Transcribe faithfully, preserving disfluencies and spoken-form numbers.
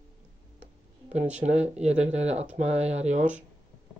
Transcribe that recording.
Bunun içine yedekleri atmaya yarıyor.